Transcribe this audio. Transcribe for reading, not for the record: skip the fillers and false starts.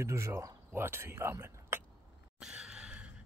Dużo łatwiej. Amen.